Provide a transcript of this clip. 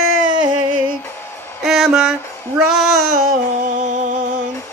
Am I wrong?